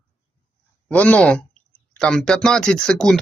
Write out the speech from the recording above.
Воно там 15 секунд.